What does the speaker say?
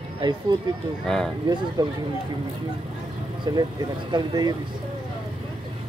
iFood itu. Biasa suka biking-biking. Saya lihat enak sekali dia iris.